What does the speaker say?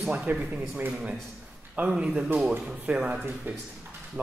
Like everything is meaningless. Only the Lord can fill our deepest